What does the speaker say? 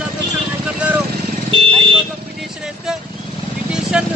అధ్యక్షుడు వెంకట్ గారు హైకోర్టులో పిటిషన్ వేస్తే పిటిషన్.